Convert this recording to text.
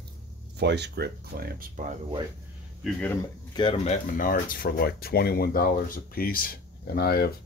Vice grip clamps, by the way. You get them at Menards for like $21 a piece, and I have